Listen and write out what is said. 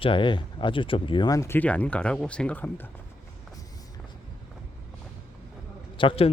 자에 아주 좀 유용한 길이 아닌가라고 생각합니다. 작전.